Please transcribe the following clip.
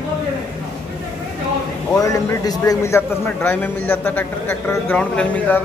Oil limited disc brake मिल जाता है इसमें, ड्राइव में मिल जाता है tractor, tractor ground clear मिल जाता है।